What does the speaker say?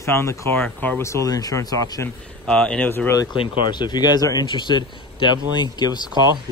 Found the car. Car was sold in insurance auction, and it was a really clean car. So if you guys are interested, definitely give us a call.